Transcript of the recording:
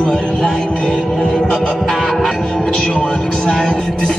Would've liked it, but you weren't excited. This